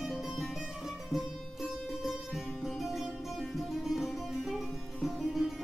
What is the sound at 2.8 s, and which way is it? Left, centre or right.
Music, centre.